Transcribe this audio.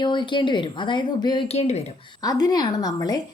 വിനിയോഗിക്കേണ്ടി വരും, അതായത് ഉപയോഗിക്കേണ്ടി വരും. അതിനെയാണ് നമ്മൾ